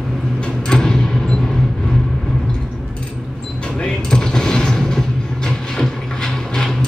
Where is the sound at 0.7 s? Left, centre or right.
Centre.